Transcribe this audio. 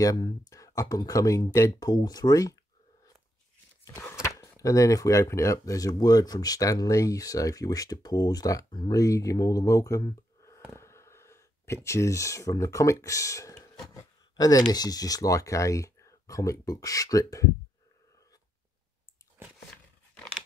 Up-and-coming Deadpool 3. And then if we open it up, there's a word from Stan Lee, so if you wish to pause that and read, you're more than welcome. Pictures from the comics. And then this is just like a comic book strip.